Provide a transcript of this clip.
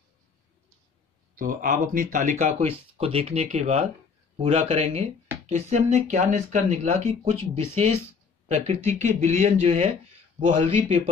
तो आप अपनी तालिका को इसको देखने के बाद पूरा करेंगे। तो इससे हमने क्या निष्कर्ष निकला कि कुछ विशेष प्रकृति के विलयन जो है वो हल्दी पेपर।